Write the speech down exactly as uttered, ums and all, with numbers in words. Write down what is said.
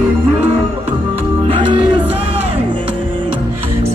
You. Let me say.